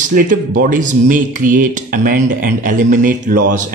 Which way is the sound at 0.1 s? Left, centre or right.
Right.